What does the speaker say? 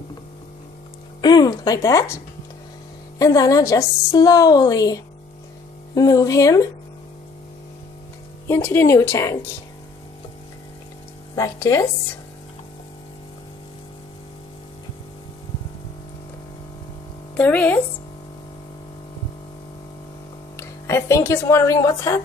Like that. And then I just slowly move him into the new tank. Like this. There he is. I think he's wondering what's happening.